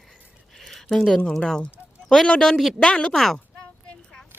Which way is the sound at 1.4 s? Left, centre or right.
Centre.